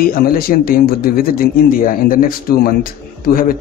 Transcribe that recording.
A Malaysian team would be visiting India in the next 2 months to have a